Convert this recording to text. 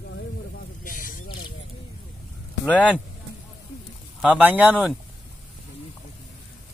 লয়েন। হ্যাঁ, ভাঙ্গা আনুন।